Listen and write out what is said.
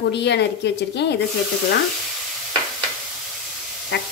பொடியாக நறுக்கி வச்சுருக்கேன், இதை சேர்த்துக்கலாம்.